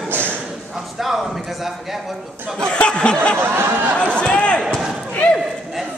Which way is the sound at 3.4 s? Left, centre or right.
Right.